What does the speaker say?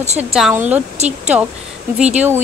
হচ্ছে download TikTok video.